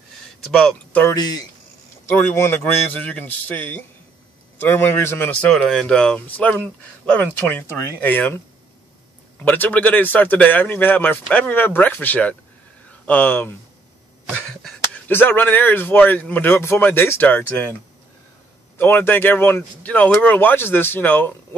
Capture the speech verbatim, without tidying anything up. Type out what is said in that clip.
It's about thirty, thirty-one degrees, as you can see. thirty-one degrees in Minnesota, and um, it's eleven, eleven twenty-three A M But it's a really good day to start the day. I haven't even had my, I haven't even had breakfast yet. Um, just out running errands before I before my day starts, and I wanna thank everyone, you know, whoever watches this, you know.